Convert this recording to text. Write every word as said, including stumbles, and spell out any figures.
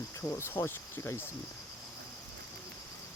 초 서식지가 있습니다.